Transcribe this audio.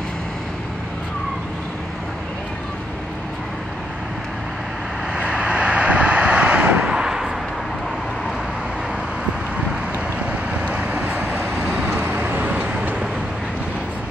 (no speech)